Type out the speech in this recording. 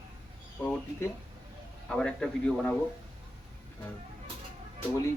পরবর্তীতে আবার একটা ভিডিও বানাবো। তো বলি।